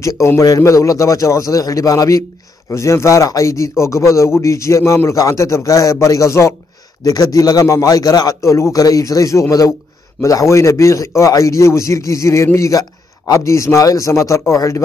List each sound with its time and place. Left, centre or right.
0.0 s a man's voice: left
7.0 s a man's voice: left